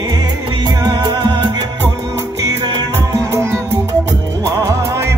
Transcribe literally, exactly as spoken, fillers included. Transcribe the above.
മേലിയാകെ പൊൻകിരണം പൂവായി.